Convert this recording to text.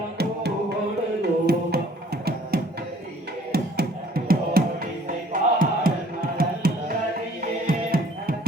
பூவோடு ரூபம்.